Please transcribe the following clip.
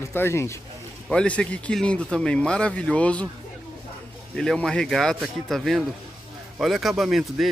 Tá, gente? Olha esse aqui que lindo também, maravilhoso. Ele é uma regata aqui, tá vendo? Olha o acabamento dele.